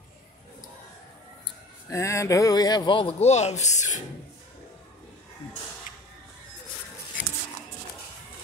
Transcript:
And here we have all the gloves.